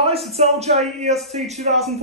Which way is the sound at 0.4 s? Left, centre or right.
Centre.